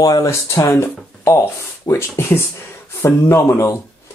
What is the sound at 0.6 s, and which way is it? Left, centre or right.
Speech, left.